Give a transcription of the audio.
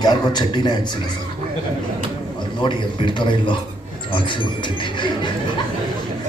ಯಾರಿಗೋ ಚಡ್ಡಿನೇ ಹಾಕ್ಸಿಲ್ಲ ಸರ್. ಅದು ನೋಡಿ, ಅದು ಬಿಡ್ತಾರೋ ಇಲ್ಲೋ, ಹಾಕ್ಸಿ ಒಂದು ಚಡ್ಡಿ.